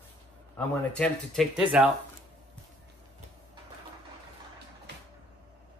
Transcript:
I'm going to attempt to take this out.